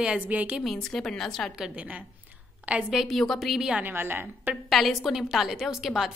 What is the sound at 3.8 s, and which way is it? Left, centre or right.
Speech, right.